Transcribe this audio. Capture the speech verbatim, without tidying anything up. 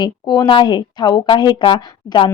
कोण आहे ठाऊक आहे का? जाणून.